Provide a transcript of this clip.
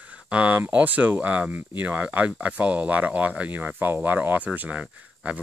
Also, you know, I follow a lot of, you know, I follow a lot of authors, and I have a